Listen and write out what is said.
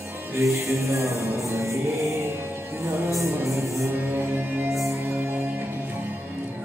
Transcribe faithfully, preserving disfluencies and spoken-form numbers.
कृष्णाय नमः।